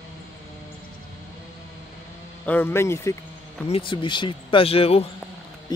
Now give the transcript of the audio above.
Un magnifique Mitsubishi Pajero.